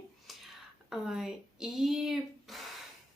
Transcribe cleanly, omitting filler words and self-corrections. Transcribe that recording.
І.